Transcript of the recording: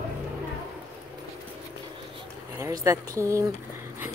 There's the team.